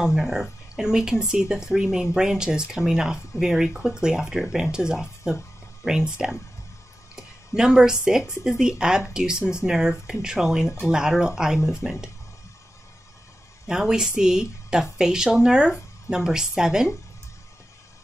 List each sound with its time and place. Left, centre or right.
0.0 s speech: centre
13.7 s speech: centre